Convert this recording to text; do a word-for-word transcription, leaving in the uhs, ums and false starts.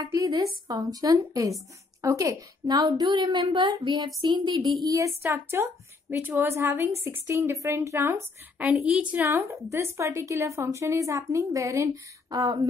Exactly this function is. Okay, now do remember we have seen the D E S structure, which was having sixteen different rounds, and each round this particular function is happening, wherein uh,